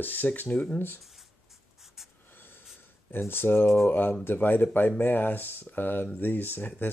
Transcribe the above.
6 newtons. And so divided by mass, this